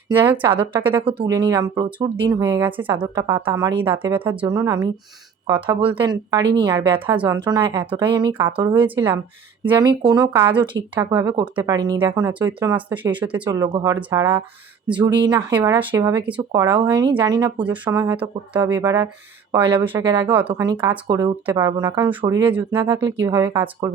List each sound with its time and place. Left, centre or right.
0.3 s speech: centre
1.0 s speech: centre
7.4 s speech: centre
15.1 s speech: centre
19.8 s speech: centre